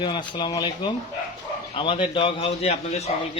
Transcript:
আসসালামু আলাইকুম। আমাদের ডগ হাউজে আপনাদের সকলকে।